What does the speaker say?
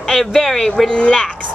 A very relaxed.